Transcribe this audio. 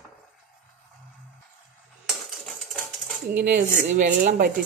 ഇങ്ങനെ വെള്ളം പറ്റി.